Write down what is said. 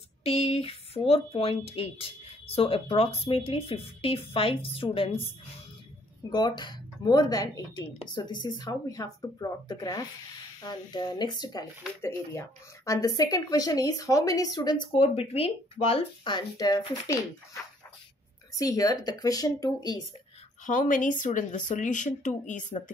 54.8. So approximately 55 students got more than 18. So this is how we have to plot the graph and next calculate the area. And the second question is, how many students score between 12 and 15? See here, the question 2 is, how many students, the solution 2 is nothing.